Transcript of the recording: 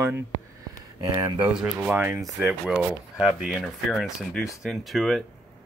And those are the lines that will have the interference induced into it.